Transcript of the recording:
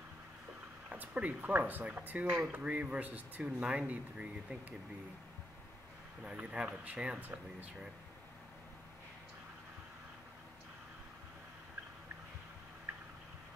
That's pretty close, like 203 versus 293. You think it'd be, you know, you'd have a chance at least, right?